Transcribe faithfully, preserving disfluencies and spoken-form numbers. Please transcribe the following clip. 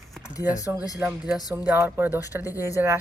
ধীরাশ্রম গেছিলাম, ধীরাশ্রম দেওয়ার পরে দশটার দিকে এই জায়গায়।